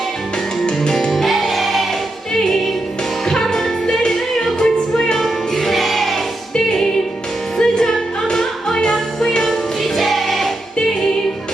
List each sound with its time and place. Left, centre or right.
0.9 s music: centre
3.2 s music: centre
7.6 s music: centre
8.8 s music: centre
10.0 s music: centre